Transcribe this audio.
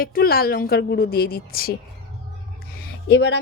একটু লাল লঙ্কার গুঁড়ো দিয়ে দিচ্ছি। এবার।